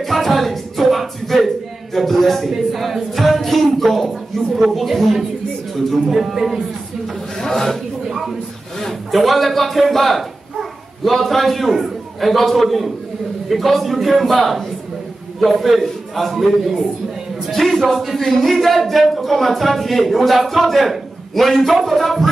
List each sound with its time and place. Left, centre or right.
0.0 s music: centre
2.0 s speech: centre
7.3 s a man's voice: centre
8.0 s a sound: centre
8.7 s a man's voice: centre